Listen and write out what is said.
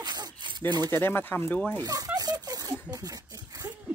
เดี๋ยวหนูจะได้มาทำด้วย